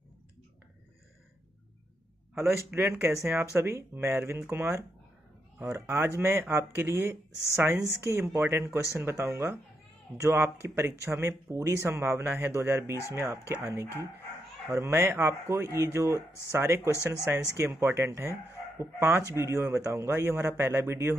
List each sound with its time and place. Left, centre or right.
2.3 s speech: right
14.7 s speech: right